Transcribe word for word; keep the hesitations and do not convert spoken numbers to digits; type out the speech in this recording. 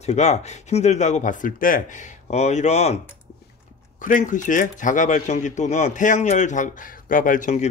자체가 힘들다고 봤을 때 어, 이런 크랭크식 자가발전기 또는 태양열 자가발전기.